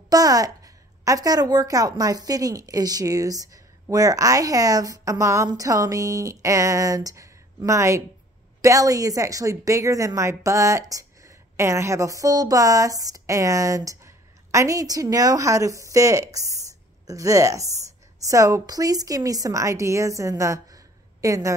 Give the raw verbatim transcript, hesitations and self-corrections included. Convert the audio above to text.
But I've got to work out my fitting issues where I have a mom tummy and my belly is actually bigger than my butt, and I have a full bust, and I need to know how to fix this. So please give me some ideas in the in the